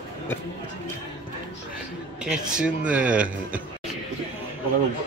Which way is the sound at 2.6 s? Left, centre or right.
Centre.